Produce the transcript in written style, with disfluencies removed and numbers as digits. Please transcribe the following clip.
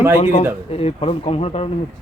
পাইকারি দামে। এই ফলন কম হওয়ার কারণে হচ্ছে।